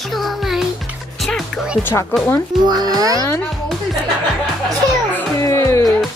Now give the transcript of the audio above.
Like chocolate. The chocolate one? One. Two. Two.